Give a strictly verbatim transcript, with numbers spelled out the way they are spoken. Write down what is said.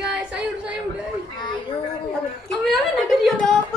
Guys, sayur, sayur guys. Ayo. Ambil, ambil nanti dia.